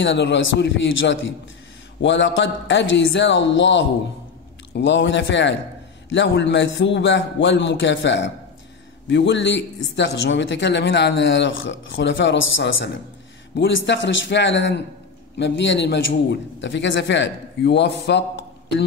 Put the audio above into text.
للرسول في هجرته. ولقد أجزل الله، الله هنا فاعل، له المثوبة والمكافأة. بيقول لي استخرج، هو بيتكلم هنا عن خلفاء الرسول صلى الله عليه وسلم، بيقول استخرج فعلا مبنيا للمجهول، ده في كذا فعل، يوفق.